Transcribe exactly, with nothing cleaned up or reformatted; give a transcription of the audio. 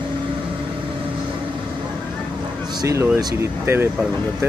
Silo de Siriteve para el Mundo.